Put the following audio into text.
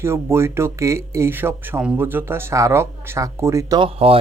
বৈঠকে এইসব সমঝোতা স্মারক স্বাক্ষরিত হয়।